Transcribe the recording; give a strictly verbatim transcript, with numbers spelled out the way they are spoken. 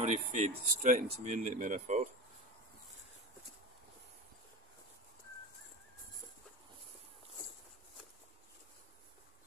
Already feed straight into my inlet manifold.